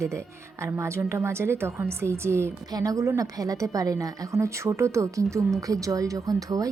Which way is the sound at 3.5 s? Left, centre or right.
Right.